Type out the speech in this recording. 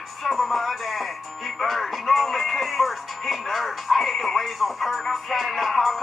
Serve my under, he bird. You know I'ma click first, he nerves. I hit the raise on purpose. Sliding the hard.